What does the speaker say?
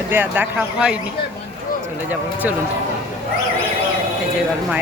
দেখা হয়নি, চলে যাব, চলুন। এই যে এবার মায়ের।